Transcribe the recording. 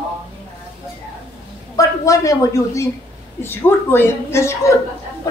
But whatever you think is good for him, that's good.